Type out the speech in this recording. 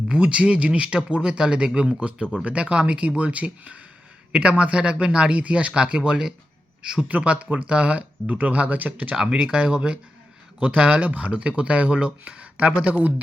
বুঝে জিনিসটা পড়বে, তাহলে দেখবে মুখস্থ করবে। দেখো আমি কি বলছি, এটা মাথায় রাখবে। নারী ইতিহাস কাকে বলে, সূত্রপাত করতে হয়, দুটো ভাগ আছে, একটা হচ্ছে আমেরিকায় হবে, কোথায় হলো, ভারতে কোথায় হলো। তারপর দেখো।